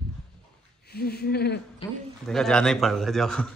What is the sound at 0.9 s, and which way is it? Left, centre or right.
Speech, left.